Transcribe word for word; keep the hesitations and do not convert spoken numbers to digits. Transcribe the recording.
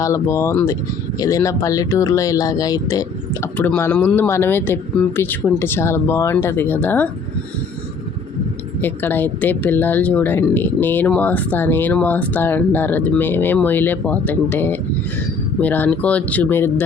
చాలా బాగుంది. ఏదైనా పల్లెటూరులో ఇలాగైతే అప్పుడు మన ముందు మనమే తెప్పించుకుంటే చాలా బాగుంటుంది కదా. ఇక్కడైతే పిల్లలు చూడండి, నేను మోస్తా నేను మోస్తా అంటున్నారు. అది మేమే మొయ్యలేకపోతుంటే మీరు అనుకోవచ్చు మీరిద్దరు.